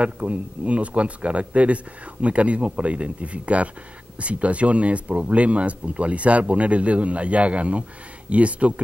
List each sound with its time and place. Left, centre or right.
0.0 s speech: right